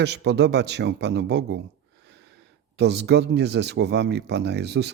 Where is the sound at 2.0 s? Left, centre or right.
Right.